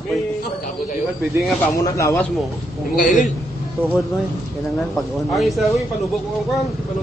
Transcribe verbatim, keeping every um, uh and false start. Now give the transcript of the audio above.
Pwede nga pa muna lawas mo. Tuhod mo eh. Kailangan pag-on. Ang isa ko yung panubok ko kan.